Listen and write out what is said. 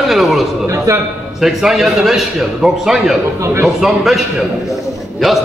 Lira burası da. 80. 80 geldi, 5 geldi, 90 geldi, 95 geldi. Yaz.